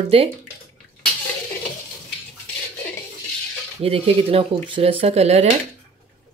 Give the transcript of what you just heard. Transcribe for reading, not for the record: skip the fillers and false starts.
दें। ये देखिए कितना खूबसूरत सा कलर है।